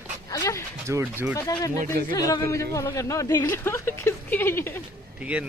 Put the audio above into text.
अगर झूठ झूठ पता करना तो इंस्टाग्राम पे मुझे फॉलो करना और देखना किसकी है ये। ठीक है।